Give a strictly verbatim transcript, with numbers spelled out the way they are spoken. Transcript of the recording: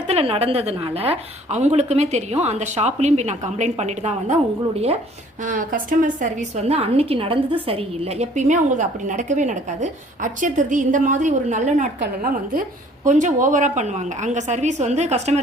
இடத்துல நடந்ததுனால அவங்களுக்குமே தெரியும். அந்த ஷாப்லேயும் போய் நான் கம்ப்ளைண்ட் பண்ணிட்டு தான் வந்தேன். உங்களுடைய கஸ்டமர் சர்வீஸ் வந்து அன்னைக்கு நடந்தது சரியில்லை. எப்பயுமே அவங்களுக்கு அப்படி நடக்கவே நடக்காது. அட்சய திருதி இந்த மாதிரி ஒரு நல்ல நாட்கள் எல்லாம் வந்து கொஞ்சம் ஓவராக பண்ணுவாங்க. அங்கே சர்வீஸ் வந்து கஸ்டமர்.